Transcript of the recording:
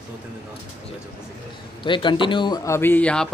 2-3 दिन। तो ये कंटिन्यू अभी यहाँ।